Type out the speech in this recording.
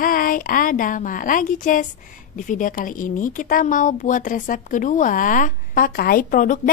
Hai, ada mak lagi, Ces. Di video kali ini kita mau buat resep kedua pakai produk.